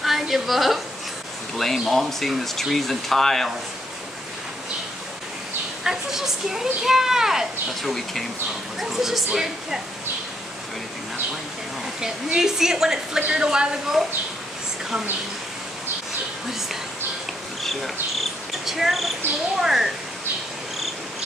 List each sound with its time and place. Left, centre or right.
0.0 s a sound: centre
1.6 s speech: centre
5.9 s speech: centre
7.9 s speech: centre
8.7 s speech: centre
12.0 s speech: centre
18.7 s speech: centre